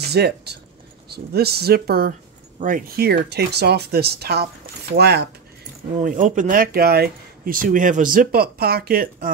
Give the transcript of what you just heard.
Zipped. So this zipper right here takes off this top flap. And when we open that guy, you see we have a zip-up pocket.